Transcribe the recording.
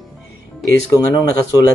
Is kung anong nakasulat.